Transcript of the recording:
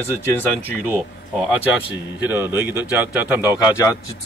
是尖山聚落哦，啊，遮是彼个落去遮探头跤遮。